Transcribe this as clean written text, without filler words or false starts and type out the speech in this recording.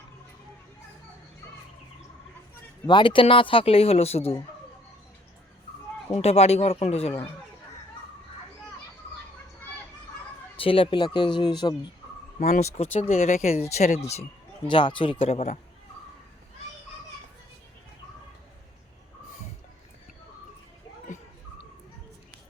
বাড়িতে না থাকলেই হলো শুধু। কোনটা বাড়ি ঘর কোনটা চলো। ছেলে পিলাকে সব মানুষ করছে, দিয়ে রেখে ছেড়ে দিচ্ছে, যা চুরি করে বেড়া।